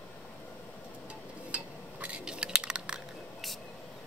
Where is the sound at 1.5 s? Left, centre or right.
Right.